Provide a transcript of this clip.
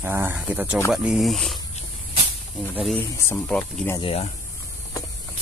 Nah, kita coba di ini tadi semprot gini aja ya.